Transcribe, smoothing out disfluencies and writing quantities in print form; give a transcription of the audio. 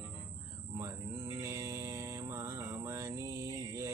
மன்னே மாமணியே.